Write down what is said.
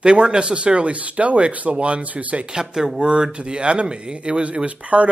They weren't necessarily Stoics, the ones who, say, kept their word to the enemy. It was part